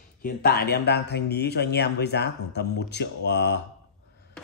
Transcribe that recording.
Hiện tại thì em đang thanh lý cho anh em với giá khoảng tầm 1 triệu.